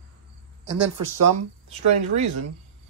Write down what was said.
And then for some strange reason,